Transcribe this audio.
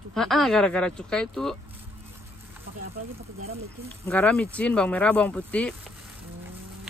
Gara-gara cuka itu. Pakai apa lagi? Pakai garam, micin? Garam, micin, bawang merah, bawang putih.